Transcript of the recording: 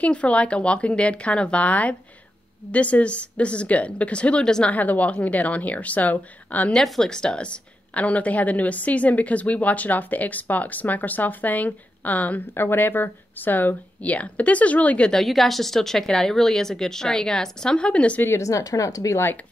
For like a Walking Dead kind of vibe, this is good because Hulu does not have The Walking Dead on here. So Netflix does. I don't know if they have the newest season because we watch it off the Xbox Microsoft thing or whatever. So yeah, but this is really good though. You guys should still check it out. It really is a good show. All right, you guys. So I'm hoping this video does not turn out to be like